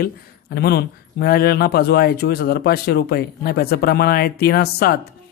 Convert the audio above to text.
आणि म्हणून मिळालेला नफा जो आहे 24,500 रुपये. नफ्याचं प्रमाण आहे 3:7.